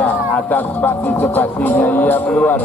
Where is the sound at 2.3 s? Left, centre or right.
Left.